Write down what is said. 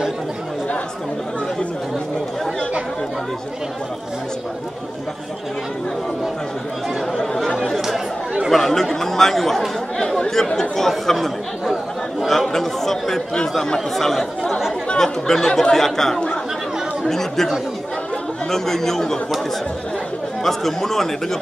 Tamit mooy askan wi nga xam ne génn guñu ñëw voté, particulièrement les jeunes, par rapport ak municipal bi, ndax jàpp nga war a enjeu bi am si élection. Voilà, léegi man maa ngi wax képp koo xam ne da nga soppee président Macky Sall, bokk Benno Bokk Yaakaar, di ñu déglu, na nga ñëw nga voté si, parce que mënoo ne da nga.